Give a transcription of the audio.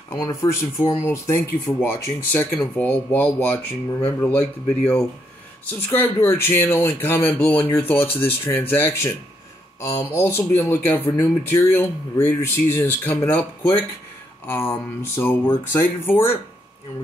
I want to first and foremost thank you for watching. Second of all, while watching, remember to like the video, subscribe to our channel, and comment below on your thoughts of this transaction. Also be on the lookout for new material. The Raider season is coming up quick, so we're excited for it. And we're